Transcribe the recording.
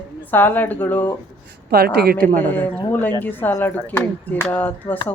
ಸಾಲಡ್ಗಳು. Party ಗಿರ್ಟಿ ಮಾಡೋದು. ಮೂಲಂಗಿ salad ಕೇಳ್ತೀರಾ ಅಥವಾ.